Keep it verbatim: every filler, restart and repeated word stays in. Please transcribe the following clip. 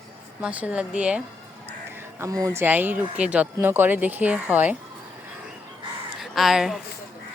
মাশাআল্লাহ দিয়ে আম্মু যাই রুকে যত্ন করে দেখে হয়। আর।